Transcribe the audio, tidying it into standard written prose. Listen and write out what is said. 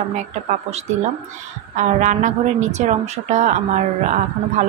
সামনে একটা পাপোশ দিলাম। আর রান্নাঘরের নিচের অংশটা আমার এখনও ভালো।